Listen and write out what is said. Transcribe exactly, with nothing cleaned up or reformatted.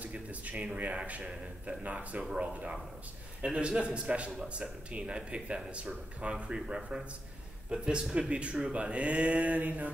To get this chain reaction that knocks over all the dominoes. And there's nothing special about seventeen. I picked that as sort of a concrete reference, but this could be true about any number.